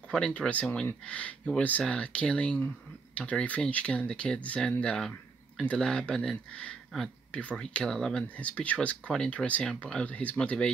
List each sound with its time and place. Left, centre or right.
0.3 s speech: left
8.4 s speech: left